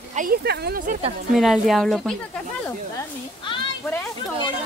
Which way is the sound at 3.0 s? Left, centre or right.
Centre.